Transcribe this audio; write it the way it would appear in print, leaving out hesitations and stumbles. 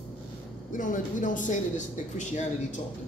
We don't say that Christianity taught the